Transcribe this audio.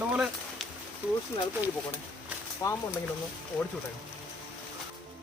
അതുപോലെ സൂക്ഷിച്ച് നിലത്ത് നോക്കി പോക്കണേ, പാമ്പുണ്ടെങ്കിലൊന്ന് ഓടിച്ചു വിട്ടേക്കണം.